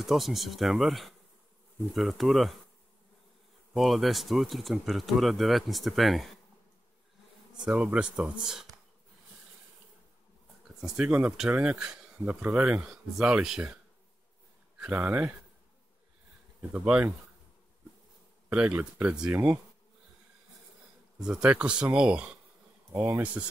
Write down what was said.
8. septembar, temperatura 9:30 ujutru, temperatura 19 stepeni. Selo Brestovac. Kad sam stigao na pčelinjak da proverim zalihe hrane i da bavim pregled pred zimu, zatekao sam ovo. Ovo mi se